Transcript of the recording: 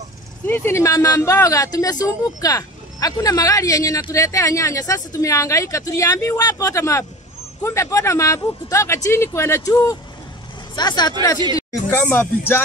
Sisi ni mama mboga, tumesumbuka, hakuna magari yenye natuletea nyanya. Sasa tumehangaika, tuliambiwa bottom up, kumbe bottom up kutoka chini kwenda juu. Sasa hatuna vitu. Kama vijana.